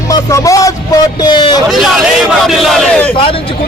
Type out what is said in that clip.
Samaj party సాధించుకుందాం.